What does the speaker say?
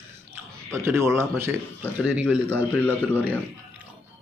പച്ചടി കൊള്ളാം, പക്ഷേ പച്ചടി എനിക്ക് വലിയ താല്പര്യമില്ലാത്തൊരു കറിയാണ്.